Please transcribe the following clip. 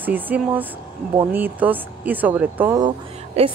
Hermosísimos, bonitos y sobre todo es.